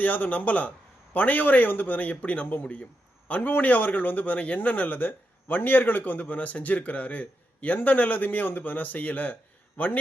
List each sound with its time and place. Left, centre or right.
0.0 s a man's voice: left